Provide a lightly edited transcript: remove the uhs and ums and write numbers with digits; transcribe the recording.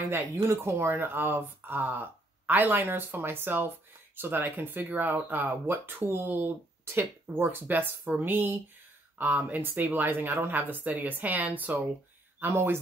That unicorn of eyeliners for myself so that I can figure out what tool tip works best for me in stabilizing. I don't have the steadiest hand, so I'm always